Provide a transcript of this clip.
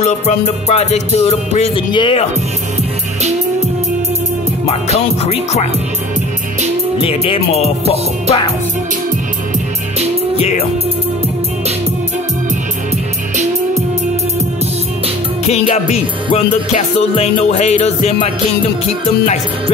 From the projects to the prison, yeah. My concrete crown. Let that motherfucker bounce. Yeah. King I be, run the castle, ain't no haters in my kingdom, keep them nice.